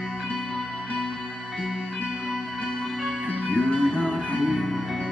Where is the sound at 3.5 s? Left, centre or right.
Left.